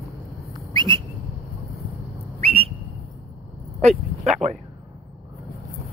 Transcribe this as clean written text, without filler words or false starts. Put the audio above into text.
Hey, that way.